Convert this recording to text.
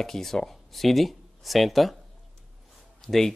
Aqui só. Cid, senta, deita.